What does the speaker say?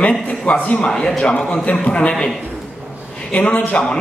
Quasi mai agiamo contemporaneamente e non agiamo.